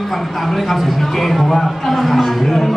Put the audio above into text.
ฝากติดตามด้วยครับศิลปินเก้งเพราะว่า กำลังมันเลย